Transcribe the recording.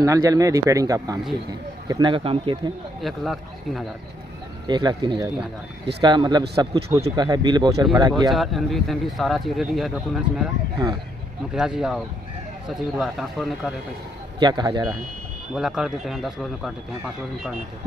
नल जल में रिपेयरिंग का आप काम किए थे, कितना का काम किए थे? 1,03,000। 1,03,000 का, जिसका मतलब सब कुछ हो चुका है, बिल वाउचर भरा गया, MB सारा चीज़ रेडी है, डॉक्यूमेंट्स मेरा। हाँ। मुखिया जी आओ सचिव द्वारा ट्रांसफर नहीं कर रहे पैसे। क्या कहा जा रहा है? बोला कर देते हैं, 10 रोज में कर देते हैं, 5 रोज में कर देते हैं।